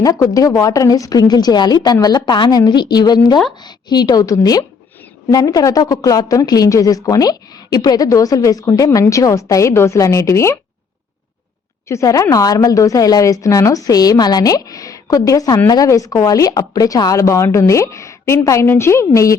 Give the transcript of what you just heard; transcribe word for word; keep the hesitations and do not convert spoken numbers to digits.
కొద్దిగా వాటర్ అనేది స్ప్రింకిల్ చేయాలి. దానివల్ల ప్యాన్ అనేది ఈవెన్గా హీట్ అవుతుంది. దాన్ని తర్వాత ఒక క్లాత్తో క్లీన్ చేసేసుకొని ఇప్పుడైతే దోశలు వేసుకుంటే మంచిగా వస్తాయి దోశలు అనేటివి. చూసారా, నార్మల్ దోశ ఎలా వేస్తున్నానో సేమ్ అలానే కొద్దిగా సన్నగా వేసుకోవాలి, అప్పుడే చాలా బాగుంటుంది. దీనిపైనుంచి నెయ్యి.